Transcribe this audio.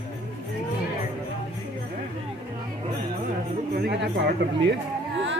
पहाड़ टप लिए।